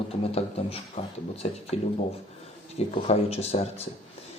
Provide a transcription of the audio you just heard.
То ми так будемо шукати, бо це тільки любов, тільки кохаюче серце.